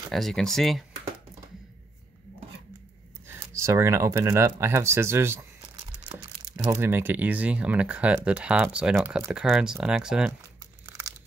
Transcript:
As you can see. So we're going to open it up. I have scissors to hopefully make it easy. I'm going to cut the top so I don't cut the cards on accident.